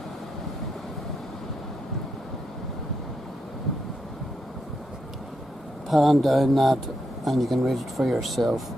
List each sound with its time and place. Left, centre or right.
5.9 s speech: centre